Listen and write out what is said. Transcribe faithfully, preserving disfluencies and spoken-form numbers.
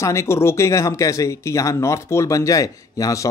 आने को रोकेंगे हम कैसे कि यहाँ नॉर्थ पोल बन जाए, यहाँ साउथ।